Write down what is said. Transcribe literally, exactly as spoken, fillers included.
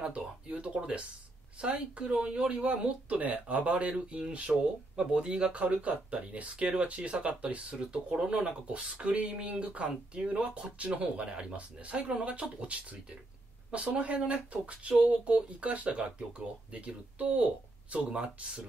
なというところです。サイクロンよりはもっとね、暴れる印象、まあ、ボディが軽かったりね、スケールが小さかったりするところのなんかこうスクリーミング感っていうのはこっちの方がね、ありますね。サイクロンの方がちょっと落ち着いてる。まあ、その辺のね、特徴をこう活かした楽曲をできると、すごくマッチする。